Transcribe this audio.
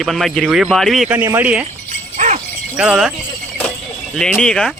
पण माहिती गिरी. माडवी आहे का नेमाडी आहे का दादा? लेंडी आहे का?